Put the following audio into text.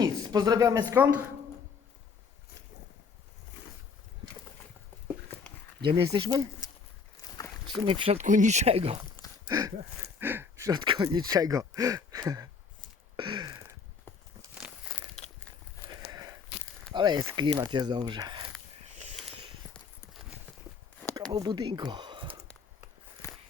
Nic, pozdrawiamy skąd? Gdzie my jesteśmy? W sumie w środku niczego. W środku niczego. Ale jest klimat, jest dobrze. Kawał budynku.